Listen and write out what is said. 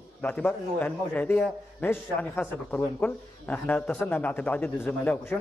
باعتبار انه هالموجه هذه ماهيش يعني خاصة بالقروان الكل، إحنا اتصلنا مع بعدد الزملاء وكل شيء.